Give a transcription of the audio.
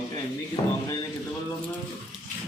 এমনি কি লঙ্কা এনে খেতে পারলাম না।